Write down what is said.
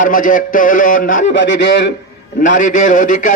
মাঝে একটা হলো নারীবাদীদের, নারীদের অধিকার।